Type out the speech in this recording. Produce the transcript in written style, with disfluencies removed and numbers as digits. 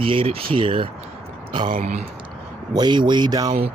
Created here, way, way down.